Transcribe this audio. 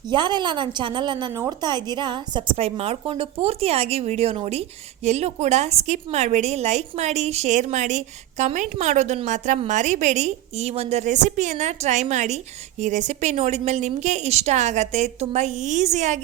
ಯಾರೆಲ್ಲ ನನ್ನ ಚಾನಲನ್ನು ನೋಡ್ತಾ ಇದ್ದೀರಾ, ಸಬ್ಸ್ಕ್ರೈಬ್ ಮಾಡಿಕೊಂಡು ಪೂರ್ತಿಯಾಗಿ ವಿಡಿಯೋ ನೋಡಿ, ಎಲ್ಲೂ ಕೂಡ ಸ್ಕಿಪ್ ಮಾಡಬೇಡಿ. ಲೈಕ್ ಮಾಡಿ, ಶೇರ್ ಮಾಡಿ, ಕಮೆಂಟ್ ಮಾಡೋದನ್ನು ಮಾತ್ರ ಮರಿಬೇಡಿ. ಈ ಒಂದು ರೆಸಿಪಿಯನ್ನು ಟ್ರೈ ಮಾಡಿ. ಈ ರೆಸಿಪಿ ನೋಡಿದ ಮೇಲೆ ನಿಮಗೆ ಇಷ್ಟ ಆಗತ್ತೆ. ತುಂಬ ಈಸಿಯಾಗಿ.